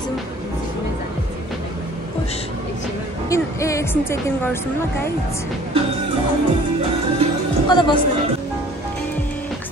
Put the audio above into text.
एकछिन check in गर्छौँ ल गाइज। कता बस्नु?